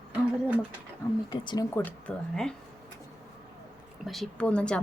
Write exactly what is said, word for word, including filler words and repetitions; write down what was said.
അവർ നമുക്ക് അമ്മയ്ക്കും അച്ഛനും കൊടുത്തതാണേ. പക്ഷെ ഇപ്പോൾ ഒന്നും.